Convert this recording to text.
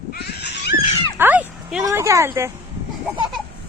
Ay, yanıma geldi.